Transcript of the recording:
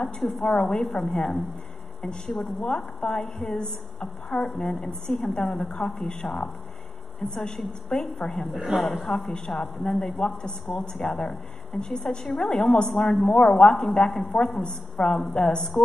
Not too far away from him, and she would walk by his apartment and see him down in the coffee shop. And so she'd wait for him to come out of the coffee shop, and then they'd walk to school together. And she said she really almost learned more walking back and forth from the school.